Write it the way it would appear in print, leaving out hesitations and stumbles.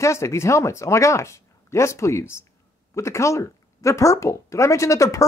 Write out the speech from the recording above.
These helmets. Oh my gosh. Yes, please. With the color. They're purple. Did I mention that they're purple?